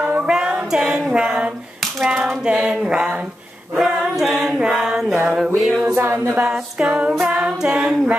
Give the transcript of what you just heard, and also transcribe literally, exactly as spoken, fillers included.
Round and round, round and round, round and round. The wheels on the bus go round and round.